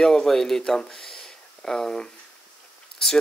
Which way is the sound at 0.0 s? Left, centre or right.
Centre.